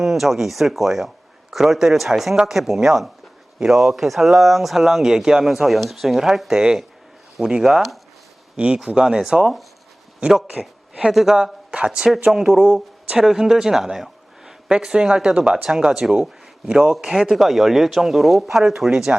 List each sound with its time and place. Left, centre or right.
0.0 s speech: centre
7.6 s speech: centre
8.5 s speech: centre
10.5 s a sound: centre
11.1 s speech: centre